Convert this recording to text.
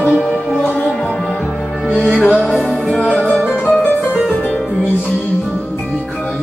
わがまま言いながら短い。